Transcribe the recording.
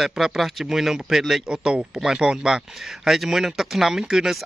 តែប្រើប្រាស់ជាមួយនឹងប្រភេទលេខអូតូពុកម៉ែបងប្អូនបាទហើយជាមួយនឹងទឹកថ្នាំនេះគឺនៅ។